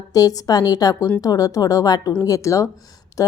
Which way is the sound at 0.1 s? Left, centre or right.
Left.